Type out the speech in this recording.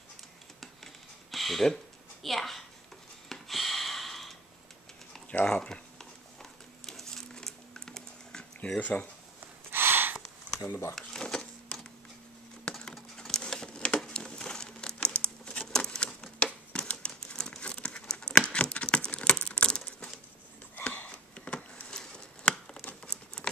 You did? Yeah. Yeah, I'll help you. Here you go, film. Film the box.